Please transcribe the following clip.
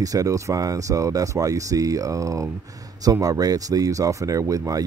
He said it was fine, so that's why you see some of my red sleeves off in there with my